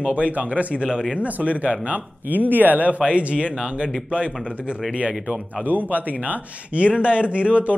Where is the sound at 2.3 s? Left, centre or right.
Right.